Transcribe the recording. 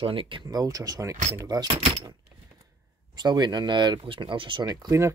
Ultrasonic cleaner, that's what I'm waiting on. I'm still waiting on the replacement ultrasonic cleaner.